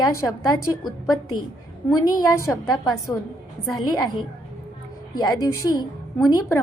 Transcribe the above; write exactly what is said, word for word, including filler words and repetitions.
या शब्दाची उत्पत्ती मुनी या शब्दापासून झाली आहे. या दिवशी मुनी.